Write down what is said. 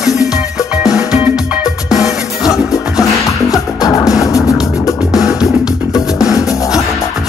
(no speech)